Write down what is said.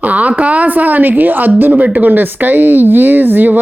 ఆకాశానికి అద్దును పెట్టుకోండి. Sky is your